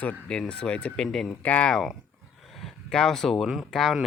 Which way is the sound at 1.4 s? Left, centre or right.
Centre.